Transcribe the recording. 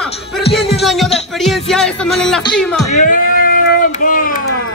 Pero tiene un año de experiencia, esto no le lastima. ¡Tiempo!